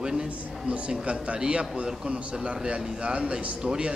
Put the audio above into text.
Jóvenes, nos encantaría poder conocer la realidad, la historia.